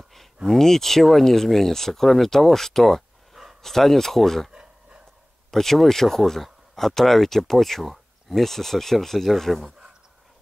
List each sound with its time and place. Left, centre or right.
0.5 s speech: centre
4.5 s a sound: right
5.5 s speech: centre